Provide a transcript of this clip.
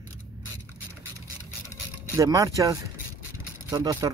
De marchas. Son dos tornillos.